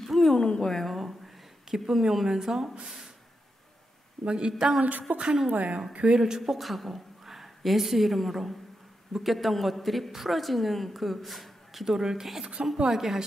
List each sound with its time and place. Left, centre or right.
0.0 s a sound: centre
0.4 s speech: left
0.7 s speech: centre
4.3 s speech: right
5.1 s a woman's voice: right
6.1 s speech: centre
6.4 s a woman's voice: centre
11.8 s speech: centre